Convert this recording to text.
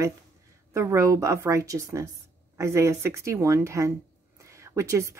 With the robe of righteousness, Isaiah 61:10, which is